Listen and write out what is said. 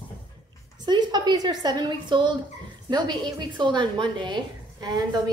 So these puppies are 7 weeks old. They'll be 8 weeks old on Monday, and they'll be